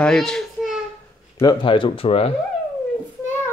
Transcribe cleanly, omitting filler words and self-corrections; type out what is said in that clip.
Paige. Look, Paige, ultra rare.